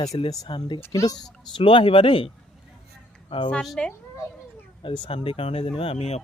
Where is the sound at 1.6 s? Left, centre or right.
Left.